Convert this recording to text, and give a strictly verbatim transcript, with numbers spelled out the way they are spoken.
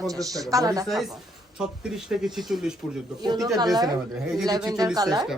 পঞ্চাশ টাকা। Body size ছত্রিশ থেকে ছেচল্লিশ পর্যন্ত প্রতিটা ড্রেসের আমাদের। হ্যাঁ, এই যে ছেচল্লিশ সাইজটা।